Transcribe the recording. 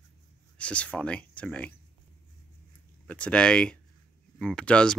This is funny to me. But today does